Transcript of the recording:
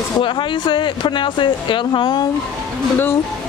What? How you say it? Pronounce it? El Home Blue.